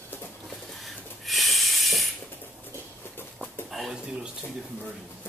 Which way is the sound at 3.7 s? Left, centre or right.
Centre.